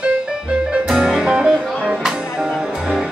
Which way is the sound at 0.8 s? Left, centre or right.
Centre.